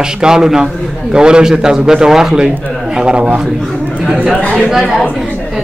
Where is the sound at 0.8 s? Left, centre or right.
Centre.